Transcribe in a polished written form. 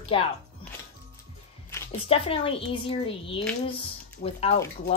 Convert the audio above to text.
Out. It's definitely easier to use without gloves.